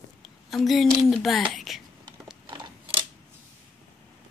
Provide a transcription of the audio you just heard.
I'm getting in the back.